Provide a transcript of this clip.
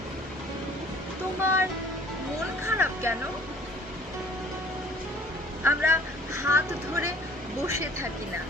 তোমার মন খারাপ কেন? আমরা হাত ধরে বসে থাকি না।